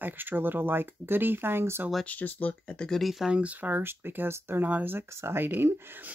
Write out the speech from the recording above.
extra little like goodie things. So let's just look at the goodie things first because they're not as exciting.